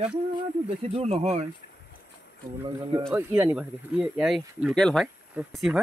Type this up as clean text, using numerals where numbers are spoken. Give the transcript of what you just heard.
ইয়াৰ পৰাতো বেছি দূৰ নহয় ক'বলৈ গ'লে। ই জানিব চাগে, ই ইয়াৰে লোকেল হয়, তো বেছি হয়।